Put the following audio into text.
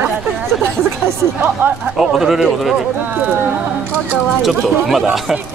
ちょっと恥ずかしい。あ、踊れる踊れる。ちょっとまだ。